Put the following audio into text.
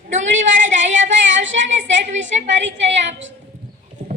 ડુંગળીવાળા ડાહ્યાભાઈ આવશે અને શેઠ વિશે પરિચય આપશે.